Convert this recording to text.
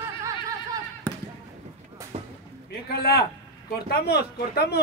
Bien, Jala. Cortamos, cortamos.